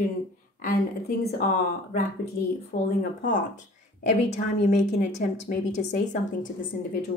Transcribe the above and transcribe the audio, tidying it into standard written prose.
And things are rapidly falling apart. Every time you make an attempt maybe to say something to this individual.